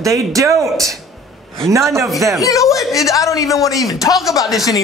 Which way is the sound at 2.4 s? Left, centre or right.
Left.